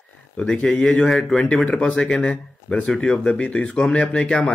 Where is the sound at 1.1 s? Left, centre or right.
Centre.